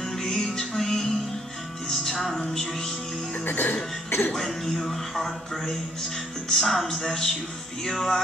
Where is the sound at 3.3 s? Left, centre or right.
Left.